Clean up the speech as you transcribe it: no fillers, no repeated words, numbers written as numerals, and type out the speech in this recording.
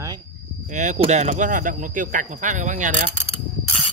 Đấy. Cái củ đề nó vẫn hoạt động, nó kêu cạch một phát các bác nghe thấy không?